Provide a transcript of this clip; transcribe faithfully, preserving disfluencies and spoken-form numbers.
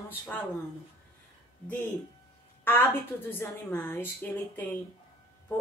Estamos falando de hábitos dos animais, que ele tem.